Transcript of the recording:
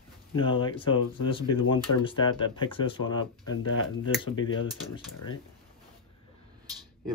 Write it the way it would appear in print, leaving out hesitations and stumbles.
No, like so this would be the one thermostat that picks this one up, and this would be the other thermostat, right? Yeah,